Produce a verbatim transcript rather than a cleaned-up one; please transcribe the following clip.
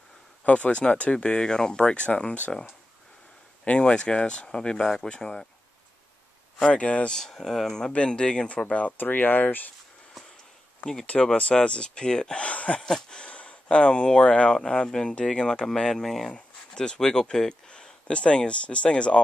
Hopefully it's not too big. I don't break something. So anyways, guys, I'll be back. Wish me luck. Alright, guys, um, I've been digging for about three hours. You can tell by the size of this pit. I'm wore out. I've been digging like a madman. This wiggle pick. This thing is this thing is